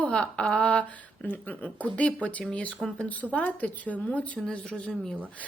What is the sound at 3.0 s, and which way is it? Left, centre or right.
Speech, left.